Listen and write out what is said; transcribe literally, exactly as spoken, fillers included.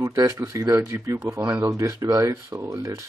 Test to see the G P U performance of this device. So let's